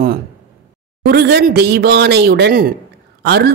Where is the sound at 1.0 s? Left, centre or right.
Right.